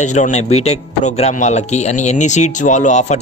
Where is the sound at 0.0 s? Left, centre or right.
Left.